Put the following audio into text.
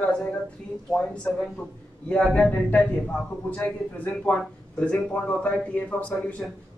आ जाएगा 3.72। ये आ गया डेल्टा टीएफ। आपको पूछा है कि freezing point, freezing point होता है TF of solution.